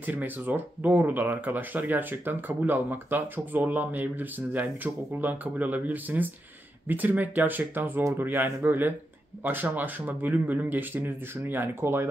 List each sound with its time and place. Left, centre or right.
0.0 s speech: right